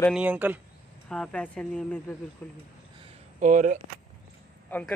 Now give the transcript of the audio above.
नहीं अंकल? हाँ, पैसे नहीं है मेरे पे बिल्कुल भी। और अंकल।